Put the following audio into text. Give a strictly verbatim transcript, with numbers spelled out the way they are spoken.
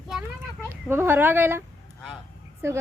બાબા ફરવા ગયેલા? શું?